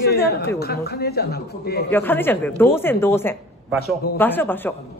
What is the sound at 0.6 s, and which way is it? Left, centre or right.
A man's voice, left.